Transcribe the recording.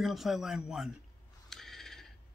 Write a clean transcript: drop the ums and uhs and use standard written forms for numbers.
We're going to play line 1.